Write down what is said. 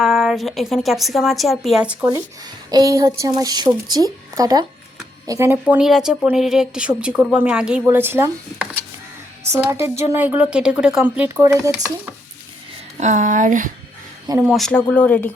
আর এখানে ক্যাপসিকাম আছে আর পেঁয়াজ কলি। এই হচ্ছে আমার সবজি কাটা। এখানে পনির আছে, পনিরের একটি সবজি করব, আমি আগেই বলেছিলাম। স্যালাডের জন্য এগুলো কেটে কুটে কমপ্লিট করে রেখেছি। আর এখানে মশলাগুলো রেডি।